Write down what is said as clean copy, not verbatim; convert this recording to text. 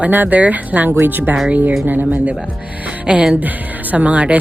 Another language barrier na naman, di ba? And sa mga